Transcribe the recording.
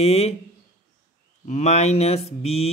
minus B।